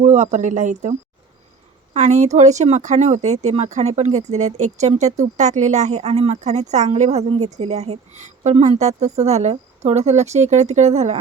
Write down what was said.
गूळ वापरलेला आहे इथं. आणि थोडेसे मखाणे होते, ते मखाणे पण घेतलेले आहेत. 1 चमचा तूप टाकलेलं आहे आणि मखाणे चांगले भाजून घेतलेले आहेत. पण म्हणतात तसं झालं, थोडंसं लक्ष इकडे तिकडे झालं.